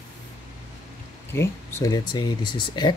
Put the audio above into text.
Okay, so let's say this is x.